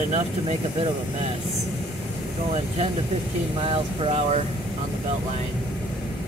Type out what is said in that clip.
Enough to make a bit of a mess. Going 10 to 15 miles per hour on the Beltline.